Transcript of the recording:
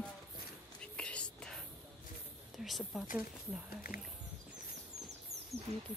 There's a butterfly. Beautiful.